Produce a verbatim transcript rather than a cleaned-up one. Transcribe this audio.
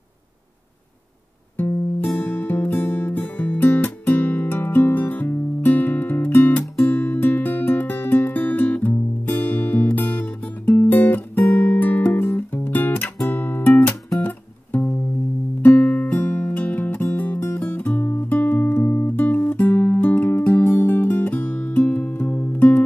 (no speech)